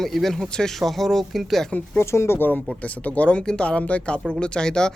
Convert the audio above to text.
Even হচ্ছে শহরও কিন্তু এখন প্রচণ্ড গরম পড়তেছে। তো গরম কিন্তু আরামদায়ক কাপড়গুলোর চাহিদা।